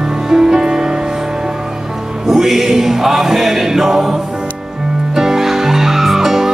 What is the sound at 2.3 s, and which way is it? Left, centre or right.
Music, centre.